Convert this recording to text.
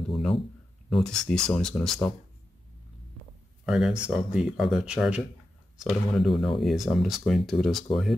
Do now. Notice the sound is going to stop. Alright guys, so I have the other charger. So what I'm going to do now is I'm just going to just go ahead.